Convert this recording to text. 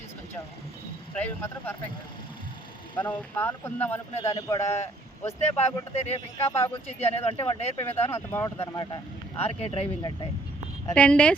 తీసుకొచ్చాము. డ్రైవింగ్ మాత్రం పర్ఫెక్ట్. మనం మానుకుందాం అనుకునే దానికి కూడా వస్తే బాగుంటుంది, రేపు ఇంకా బాగొచ్చింది అనేది అంటే వాళ్ళు నేర్పే విధానం అంత బాగుంటుంది అనమాట. ఆర్కే డ్రైవింగ్ అంటే. 10 డేస్.